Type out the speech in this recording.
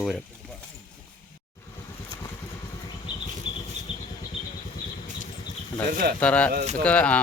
ഗോപുരം. എത്ര ഇതൊക്കെ.